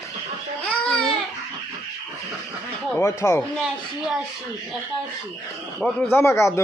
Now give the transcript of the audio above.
বাবা থাও। 79, 80, 81। বাবা, তুমি জামা কাপড়।